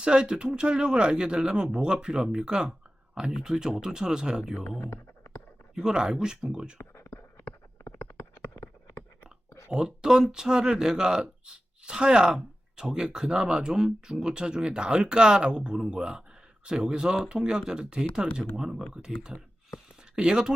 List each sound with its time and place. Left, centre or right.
0.0 s speech: centre
5.7 s speech: centre
6.7 s a sound: left
9.7 s speech: centre